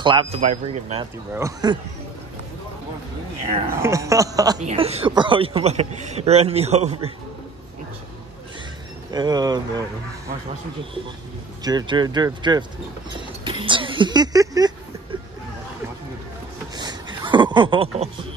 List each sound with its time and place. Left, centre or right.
0.0 s a man's voice: centre
1.3 s speech: centre
3.7 s speech: centre
4.6 s a man's voice: right
9.1 s speech: centre
11.6 s speech: centre
16.7 s a sound: centre